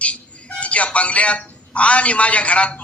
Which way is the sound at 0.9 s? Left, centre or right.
Left.